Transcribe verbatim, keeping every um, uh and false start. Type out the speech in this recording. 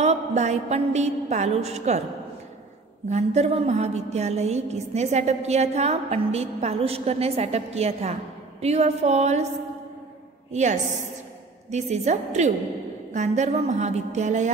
Up by Pandit Paluskar. Gandharva Mahavidyalaya किसने setup किया था? पंडित पालुस्कर ने सेटअप किया था। True or false? Yes, this is a true. Gandharva Mahavidyalaya.